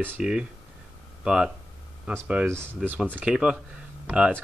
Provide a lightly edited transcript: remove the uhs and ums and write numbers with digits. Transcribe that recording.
PSU, but I suppose this one's a keeper. It's